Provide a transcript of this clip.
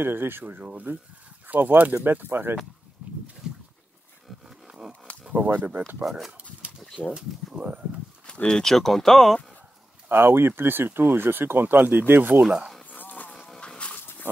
Riche aujourd'hui, il faut avoir des bêtes pareilles. Il faut avoir des bêtes pareilles. Ok. Ouais. Et tu es content, hein? Ah oui, plus surtout, je suis content des deux veaux là.